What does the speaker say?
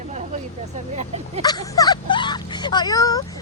बघितलं सगळे. अयो.